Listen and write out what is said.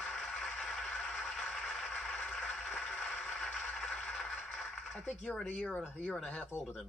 I think you're a year and a half older than